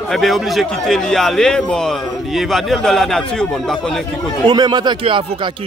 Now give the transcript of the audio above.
Ebyen, oblije kite li ale, bon, li evade l dan lanati, bon, nou pa konnen ki kote. Ou menm antanke avoka ki.